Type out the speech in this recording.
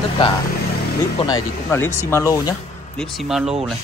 Tất cả clip con này thì cũng là clip Shimano nhá. Clip Shimano này.